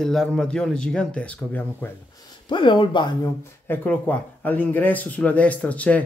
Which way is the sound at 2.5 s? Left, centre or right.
Left.